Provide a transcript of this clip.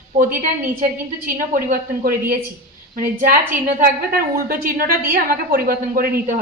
প্রতিটার নিচের কিন্তু চিহ্ন পরিবর্তন করে দিয়েছি, মানে যা চিহ্ন থাকবে তার উল্টো চিহ্নটা দিয়ে আমাকে পরিবর্তন করে নিতে হবে।